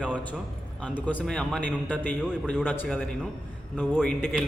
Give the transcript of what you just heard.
కావచ్చు. అందుకోసమే అమ్మ నేను ఉంటా తీయు, ఇప్పుడు చూడొచ్చు కదా నేను, నువ్వు ఇంటికి.